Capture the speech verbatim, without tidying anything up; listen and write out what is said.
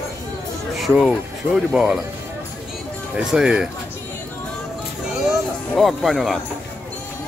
Show, show de bola. É isso aí. Ó, compadre Nonato.